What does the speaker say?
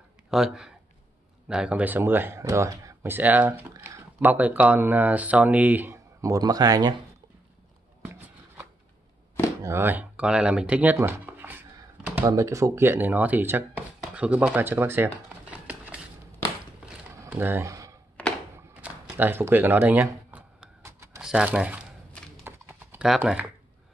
Thôi, đây con V60. Rồi, mình sẽ bóc cái con Sony 1 Mark 2 nhé. Rồi, con này là mình thích nhất mà. Còn mấy cái phụ kiện thì nó thì chắc thôi cứ bóc ra cho các bác xem. Đây. Đây, phụ kiện của nó đây nhé. Sạc này, cáp này.